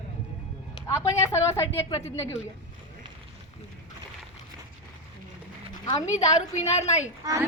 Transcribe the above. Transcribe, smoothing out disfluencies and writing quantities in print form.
आपण या सर्वांसाठी एक प्रतिज्ञा घेऊया. आम्ही दारू पिणार नाही.